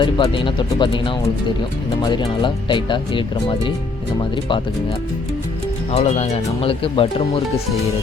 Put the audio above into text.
மாதிரி பார்த்தீங்கன்னா தொட்டு பார்த்தீங்கன்னா உங்களுக்கு தெரியும். இந்த மாதிரி நல்லா டைட்டாக இருக்கிற மாதிரி இந்த மாதிரி பார்த்துக்குங்க. அவ்வளோதாங்க, நம்மளுக்கு பட்டர் முறுக்கு செய்கிறது.